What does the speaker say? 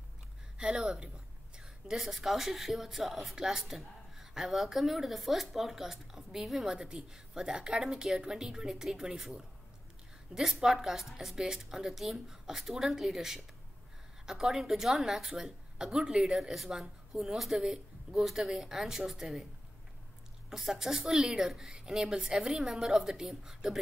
Hello everyone, this is Kaushik Srivatsa of Class 10. I welcome you to the first podcast of BV Vadati for the academic year 2023-24. This podcast is based on the theme of student leadership. According to John Maxwell, a good leader is one who knows the way, goes the way, and shows the way. A successful leader enables every member of the team to bring